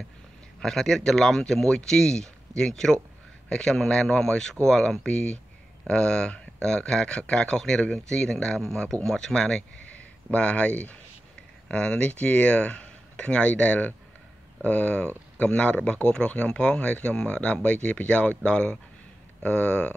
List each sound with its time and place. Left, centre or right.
0.6 s speech: centre
9.8 s speech: left